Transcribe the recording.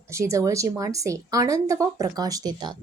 अशी जवळची माणसे आनंद व प्रकाश देतात.